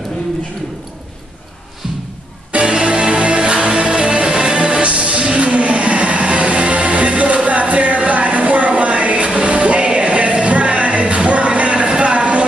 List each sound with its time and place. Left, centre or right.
2.5 s music: right
4.8 s music: right